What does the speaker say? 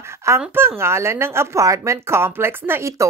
Ang pangalan ng apartment complex na ito.